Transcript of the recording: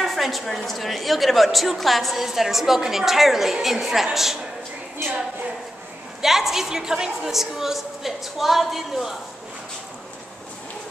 You're a French immersion student, you'll get about 2 classes that are spoken entirely in French. Yeah. That's if you're coming from the school's Les Trois de Noir.